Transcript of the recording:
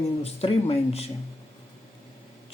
Мінус 3 менше.